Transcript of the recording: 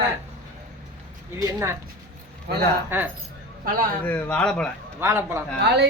இது என்ன? இதா? ஆ, பழம். இது வாழைப்பழம். வாழைப்பழம். வாழை.